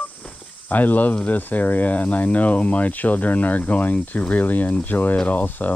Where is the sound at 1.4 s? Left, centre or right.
Left.